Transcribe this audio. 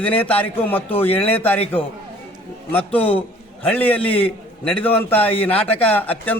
5ನೇ ತಾರೀಕು ಮತ್ತು 7ನೇ ತಾರೀಕು ಮತ್ತು ಹಳ್ಳಿಯಲ್ಲಿ ನಡೆದುವಂಥ ಈ ನಾಟಕ ಅತ್ಯಂತ.